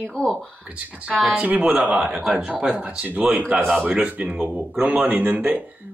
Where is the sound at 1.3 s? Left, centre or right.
Right.